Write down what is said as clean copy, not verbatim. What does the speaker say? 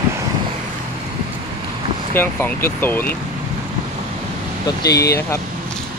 เครื่อง 2.0 ตัว G นะครับ